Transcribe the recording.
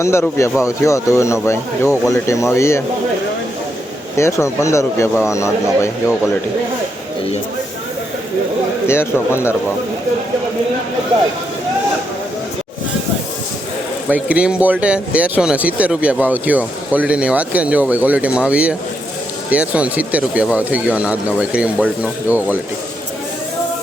15 રૂપિયા ભાવ થયો તુવેરનો ભાઈ. જુઓ, ક્વોલિટીમાં આવી છે. 1315 રૂપિયા ભાવ આનો આજનો ભાઈ. જુઓ ક્વોલિટી, 1315 ભાવ. ભાઈ, ક્રીમ બોલ્ટે 1370 રૂપિયા ભાવ થયો. ક્વોલિટીની વાત કરીએ ને, જો ભાઈ, ક્વોલિટીમાં આવી છે. 1370 રૂપિયા ભાવ થઈ ગયો આનો આજનો ભાઈ, ક્રીમ બોલ્ટનો. જુઓ ક્વોલિટી.